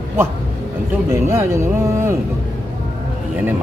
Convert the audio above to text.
Wah, ente udah ini aja nih. Gitu. Iya nih.